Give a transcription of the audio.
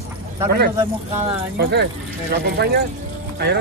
Tal vez nos vemos cada año. José, ¿lo acompañas?